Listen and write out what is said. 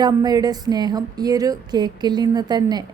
അമ്മയുടെ സ്നേഹം ഈ ഒരു കേക്കിൽ നിന്ന് തന്നെ.